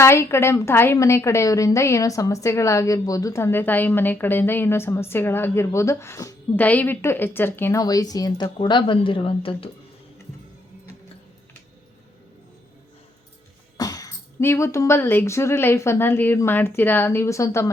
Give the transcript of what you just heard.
ತಾಯಿ ಮನೆ ಕಡೆಯವರಿಂದ ಏನೋ ಸಮಸ್ಯೆಗಳಾಗಿರ್ಬೋದು, ತಂದೆ ತಾಯಿ ಮನೆ ಕಡೆಯಿಂದ ಏನೋ ಸಮಸ್ಯೆಗಳಾಗಿರ್ಬೋದು, ದಯವಿಟ್ಟು ಎಚ್ಚರಿಕೆಯನ್ನು ವಹಿಸಿ ಅಂತ ಕೂಡ ಬಂದಿರುವಂಥದ್ದು. ನೀವು ತುಂಬ ಲಕ್ಸುರಿ ಲೈಫನ್ನು ಲೀಡ್ ಮಾಡ್ತೀರಾ. ನೀವು ಸ್ವಂತ.